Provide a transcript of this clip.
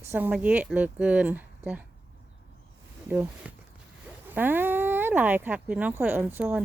สังมาเยะเหลือเกินจ้ะ ดู ป้าหลายคักพี่น้องค่อยอ่อนซ้อน